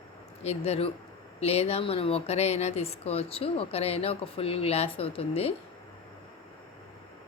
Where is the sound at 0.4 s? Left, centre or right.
Left.